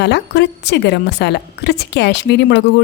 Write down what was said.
കുറച്ച് ഗരം മസാല, കുറച്ച് കാശ്മീരി മുളക് പൊടി.